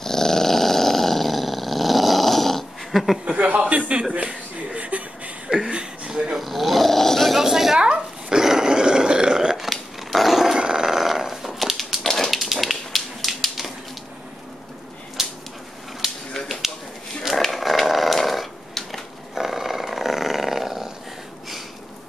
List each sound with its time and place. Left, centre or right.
0.0 s growling: centre
3.3 s speech: right
4.7 s chuckle: right
5.7 s a sound: right
6.3 s dog: centre
7.3 s a sound: centre
7.8 s roar: right
9.6 s dog: centre
10.6 s dog: centre
12.4 s a sound: centre
15.2 s a sound: centre
17.4 s dog: centre
19.3 s roar: centre